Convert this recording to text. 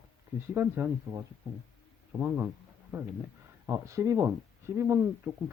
그 시간 제한이 있어가지고 조만간 풀어야겠네. 아, 12번. 12번 조금.